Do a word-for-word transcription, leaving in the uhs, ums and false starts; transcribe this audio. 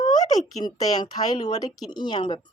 ยได้กินแตงไทยหรือว่าได้กินอีหยังแบบ